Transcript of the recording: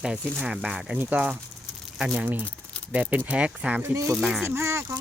85 บาท อันนี้ก็อันอย่างนี้แบบเป็นแพ็ค30 กว่าบาท 25ของ